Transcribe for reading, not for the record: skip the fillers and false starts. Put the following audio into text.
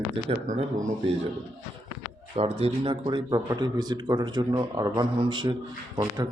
থেকে আপনারা লোনও পেয়ে যাবেন। তো আর দেরি না করে প্রপার্টি ভিজিট করার জন্য আরবান হোমসের কন্ট্যাক্ট।